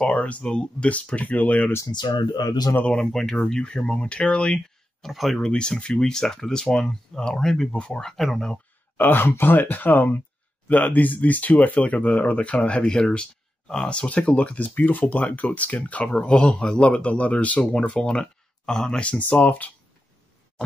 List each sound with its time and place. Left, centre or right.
0.0 s speech: left
2.9 s speech: centre
4.6 s a sound: centre
5.4 s speech: centre
8.1 s speech: centre
8.9 s speech: left
14.7 s speech: left; by 19.1 s centre
19.4 s speech: left